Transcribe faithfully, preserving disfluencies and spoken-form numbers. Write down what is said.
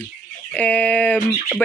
آم،